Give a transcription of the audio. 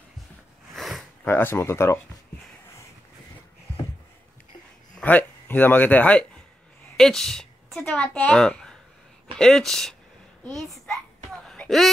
はい、足元太郎。はい、膝曲げて、はい。1。ちょっと待って。うん。1。 1。